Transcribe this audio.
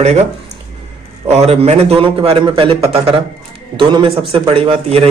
पड़ेगा। और मैंने दोनों के बारे में पहले पता करा, दोनों में सबसे बड़ी बात ये रही।